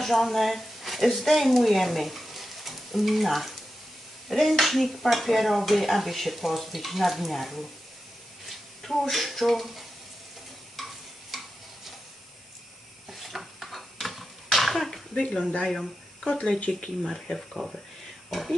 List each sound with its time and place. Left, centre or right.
0.0 s speech: centre
4.3 s dishes: centre
8.5 s speech: centre
10.8 s stir: centre
11.3 s tick-tock: centre
13.2 s a sound: centre
15.1 s speech: left
15.6 s speech: centre
17.6 s speech: centre